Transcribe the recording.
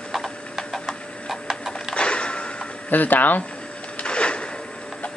Is it down?